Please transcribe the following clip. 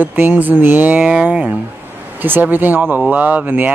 Good things in the air and just everything, all the love in the